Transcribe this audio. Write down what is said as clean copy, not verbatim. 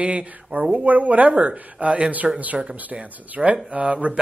Or whatever in certain circumstances, right?